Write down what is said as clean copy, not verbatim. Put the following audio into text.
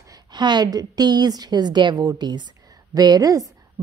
had teased his devotees, whereas